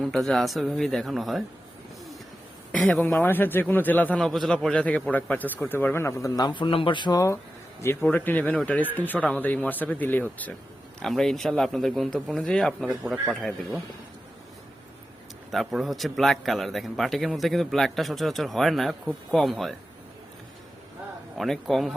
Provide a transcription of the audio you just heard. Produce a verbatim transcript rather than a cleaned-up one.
যেমনটা যা আছে ওইভাবেই দেখানো হয়। এবং বাংলাদেশের যে কোনো জেলা, থানা, উপজেলা পর্যায় থেকে প্রোডাক্ট পারচেস করতে পারবেন। আপনাদের নাম, ফোন নাম্বার সহ যে প্রোডাক্টটি নেবেন ওইটার স্ক্রিনশট আমাদের এই হোয়াটসঅ্যাপে দিলেই হচ্ছে। আমরা ইনশাল্লাহ আপনাদের গন্তব্য অনুযায়ী আপনাদের প্রোডাক্ট পাঠিয়ে দেবো। তারপরে হচ্ছে ব্ল্যাক কালার। দেখেন, বাটিকের মধ্যে কিন্তু ব্ল্যাকটা সচরাচর হয় না, খুব কম হয়, অনেক কম।